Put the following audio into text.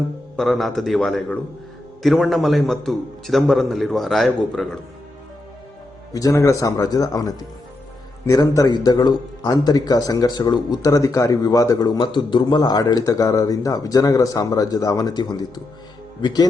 ಪರನಾಥ ದೇವಾಲಯಗಳು, ತಿರುವಣ್ಣಮಲೈ ಮತ್ತು ಚಿದಂಬರಂನಲ್ಲಿರುವ ರಾಯಗೋಪುರಗಳು. ವಿಜಯನಗರ ಸಾಮ್ರಾಜ್ಯದ ಅವನತಿ. ನಿರಂತರ ಯುದ್ಧಗಳು, ಆಂತರಿಕ ಸಂಘರ್ಷಗಳು, ಉತ್ತರಾಧಿಕಾರಿ ವಿವಾದಗಳು ಮತ್ತು ದುರ್ಬಲ ಆಡಳಿತಗಾರರಿಂದ ವಿಜಯನಗರ ಸಾಮ್ರಾಜ್ಯದ ಅವನತಿ ಹೊಂದಿತು.